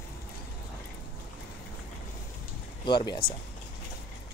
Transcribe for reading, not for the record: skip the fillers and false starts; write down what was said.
Luar biasa.